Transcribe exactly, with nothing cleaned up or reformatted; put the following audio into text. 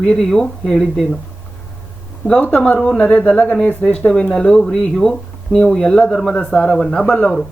ವ್ರೀಹಿಯು ಹೇಳಿದ್ದೇನು? ಗೌತಮರು ನರೆದಲಗನೆ ಶ್ರೇಷ್ಠವೆನ್ನಲು ವ್ರೀಹಿಯು, ನೀವು ಎಲ್ಲ ಧರ್ಮದ ಸಾರವನ್ನು ಬಲ್ಲವರು.